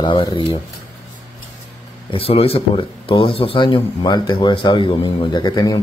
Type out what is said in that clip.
Berrío. Eso lo hice por todos esos años, martes, jueves, sábado y domingo, ya que tenía un